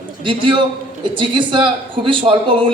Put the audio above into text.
দ্বিতীয়, চিকিৎসা খুবই স্বল্প মূল্যে।